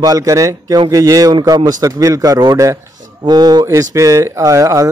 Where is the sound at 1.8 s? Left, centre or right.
Right.